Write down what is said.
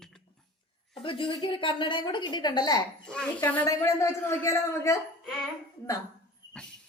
അപ്പൊ ജൂഹിക്ക് ഒരു കണ്ണടയും കൂടെ കിട്ടിയിട്ടുണ്ടല്ലേ? ഈ കണ്ണടയും കൂടെ എന്താ വെച്ച് നോക്കിയാലോ നമുക്ക്? എന്നാ.